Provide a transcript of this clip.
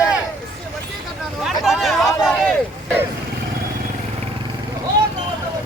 SC వర్గీకరణను.